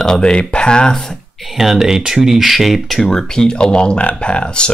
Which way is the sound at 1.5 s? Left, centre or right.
Centre.